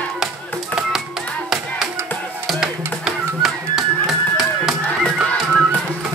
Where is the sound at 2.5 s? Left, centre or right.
Centre.